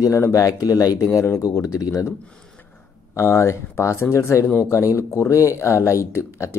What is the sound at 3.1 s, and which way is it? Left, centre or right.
Speech, left.